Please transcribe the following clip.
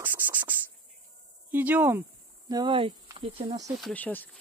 Кс-кс-кс. Идем. Давай, я тебе насыплю сейчас.